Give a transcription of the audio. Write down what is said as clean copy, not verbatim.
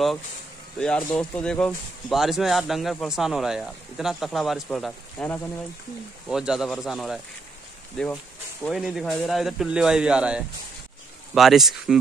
तो यार दोस्तों देखो बारिश में यार डंगर परेशान हो रहा है यार, इतना तकड़ा बारिश पड़ रहा है, है ना सनी भाई? बहुत ज़्यादा परेशान हो रहा है। देखो कोई नहीं दिखाई दे रहा है, इधर टुल्ली भाई भी आ रहा है। बारिश।